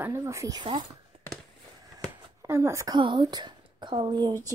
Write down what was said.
Another FIFA, and that's called Call of